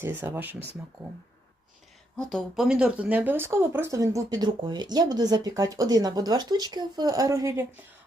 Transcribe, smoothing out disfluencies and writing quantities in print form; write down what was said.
За вашим смаком. Готово. Помідор тут не обов'язково, просто він був під рукою. Я буду запікати один або два штучки в аерогрилі.